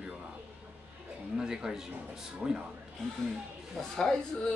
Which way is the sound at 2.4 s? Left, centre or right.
Right.